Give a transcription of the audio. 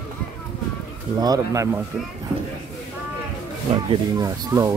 A lot of night market. Not getting slow.